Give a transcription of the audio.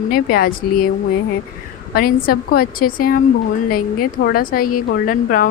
हमने प्याज लिए हुए हैं और इन सबको अच्छे से हम भून लेंगे। थोड़ा सा ये गोल्डन ब्राउन।